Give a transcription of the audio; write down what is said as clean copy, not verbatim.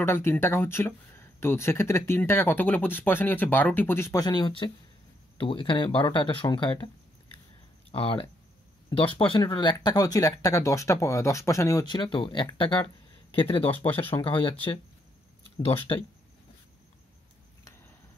Total 3 টাকা হচ্ছিল। তো সেক্ষেত্রে 3 টাকা কতগুলো 25 পয়সা নিয়ে হচ্ছে? 12টি 25 পয়সা নিয়ে হচ্ছে। তো এখানে 12টা একটা সংখ্যা এটা। আর 10 পয়সা নিয়ে টোটাল 1 টাকা হচ্ছিল, 1 টাকা 10 পয়সা নিয়ে হচ্ছিল। তো 1 টাকার ক্ষেত্রে 10 পয়সার সংখ্যা হয়ে যাচ্ছে 10টাই।